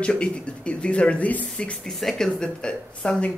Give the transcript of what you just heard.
These are these 60 seconds that something.